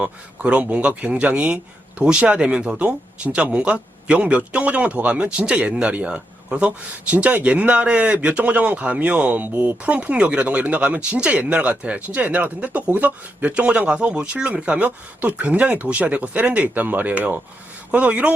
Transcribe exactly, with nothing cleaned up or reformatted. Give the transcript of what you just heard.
그런 뭔가 굉장히 도시화되면서도 진짜 뭔가 역 몇 정거장만 더 가면 진짜 옛날이야. 그래서 진짜 옛날에 몇 정거장만 가면 뭐 푸른풍역이라던가 이런 데 가면 진짜 옛날 같아. 진짜 옛날 같은데 또 거기서 몇 정거장 가서 뭐 실룸 이렇게 하면 또 굉장히 도시화되고 세련돼 있단 말이에요. 그래서 이런.